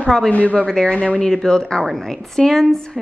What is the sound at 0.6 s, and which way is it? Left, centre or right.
Speech, centre.